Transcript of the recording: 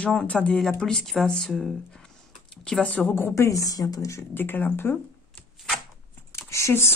Gens, enfin la police qui va se regrouper ici. Attendez, je décale un peu. Chez